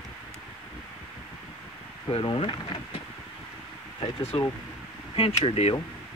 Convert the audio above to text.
Put on it. Take this little pincher deal.